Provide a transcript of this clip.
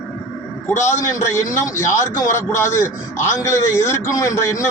கூடாதுன்னு என்ற எண்ணம் யாருக்கும் வரக்கூடாது. ஆங்கிலேயரை எதிர்க்கணும் என்ற எண்ணம்.